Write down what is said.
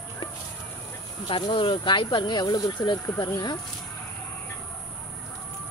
பாருங்க, ஒரு காய் பாருங்க எவ்வளோ பெருசில் இருக்குது பாருங்க.